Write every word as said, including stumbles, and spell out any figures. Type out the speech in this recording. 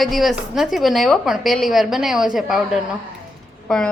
દિવસ નથી બનાવ્યો, પણ પહેલી વાર બનાવ્યો છે પાવડરનો પણ.